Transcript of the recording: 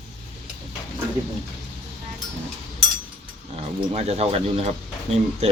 นิดนึง วงอาจจะเท่ากันอยู่นะครับไม่แต่